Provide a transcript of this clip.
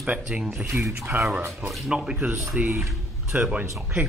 Expecting a huge power output, not because the turbine's not capable.